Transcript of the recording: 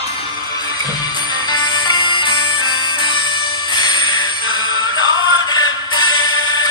Từ đó đêm.